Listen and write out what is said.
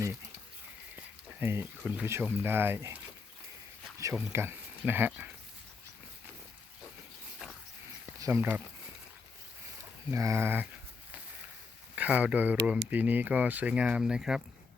นี่ ให้คุณผู้ชมได้ ชมกันนะฮะ สำหรับ นา ข้าวโดยรวมปีนี้ก็สวยงามนะครับ